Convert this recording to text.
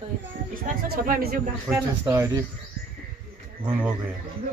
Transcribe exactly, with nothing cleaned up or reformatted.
पच्चीस तारीख गुम हो गया।